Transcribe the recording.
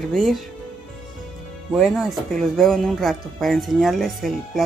Hervir. Bueno, los veo en un rato para enseñarles el plato.